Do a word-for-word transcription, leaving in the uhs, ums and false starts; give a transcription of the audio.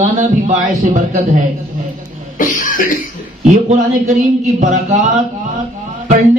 भी बायस बरकत है। ये कुरान करीम की बरकत पढ़ने।